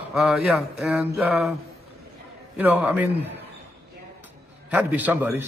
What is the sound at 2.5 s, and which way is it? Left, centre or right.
Speech, centre.